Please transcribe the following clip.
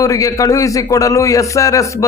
ಬೆಂಗಳೂರಿಗೆ ಕಳುಹಿಸಿಕೊಡಲು ಎಸ್ಆರ್ಎಸ್.